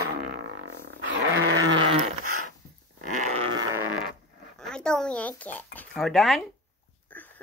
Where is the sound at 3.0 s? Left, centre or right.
Right.